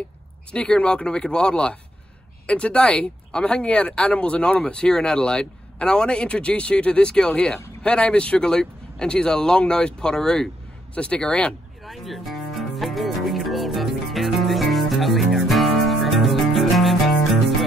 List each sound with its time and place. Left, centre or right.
0.5 s a man's voice: left
11.8 s music: centre